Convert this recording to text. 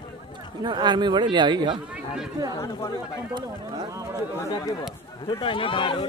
यिनीहरू आर्मीबाटै ल्यायो कि।